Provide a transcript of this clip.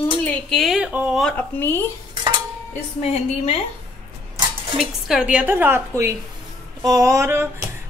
लेके और अपनी इस मेहंदी में मिक्स कर दिया था रात को ही। और।